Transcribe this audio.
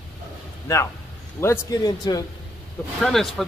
Now, let's get into the premise for